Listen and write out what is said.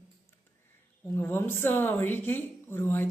உங்கள் வம்சா வழிக்கு ஒரு.